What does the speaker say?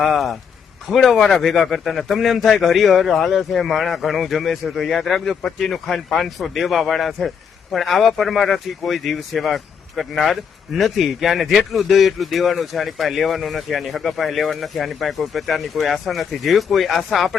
હા, ખવડાવવાળા ભેગા કરતા ને તમને એમ થાય કે હરિહર હાલે છે, માણા ઘણું જમે છે, તો યાદ રાખજો, 25નું ખાન 500 દેવા વાળા છે, પણ આવા પરમારથી કોઈ જીવ સેવા કરનાર નથી કે આને જેટલું દે એટલું દેવાનું છે, આની પાસે લેવાનું નથી, આની હગા પાસે લેવાનું નથી, આની પાસે કોઈ પ્રકારની કોઈ આશા નથી. જેવી કોઈ આશા આપણે.